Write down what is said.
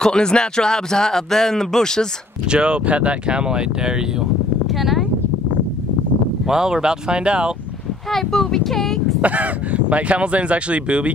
Caught in his natural habitat up there in the bushes. Joe, pet that camel, I dare you. Can I? Well, we're about to find out. Hi, Booby Cakes. My camel's name is actually Booby.